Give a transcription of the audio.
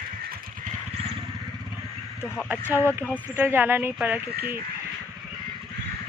तो अच्छा हुआ कि हॉस्पिटल जाना नहीं पड़ा, क्योंकि।